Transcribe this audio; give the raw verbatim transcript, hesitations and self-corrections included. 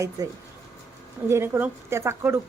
आहे, जेणेकरून त्याचा कडू.